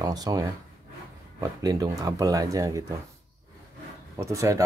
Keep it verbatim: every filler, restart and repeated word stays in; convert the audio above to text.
Kosong ya, buat pelindung kabel aja gitu. Waktu saya